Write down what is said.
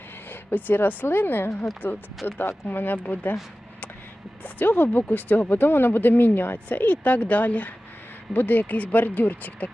Оці рослини, отут, отак у мене буде. З цього боку, з цього, потім воно буде мінятися і так далі. Буде якийсь бордюрчик такий.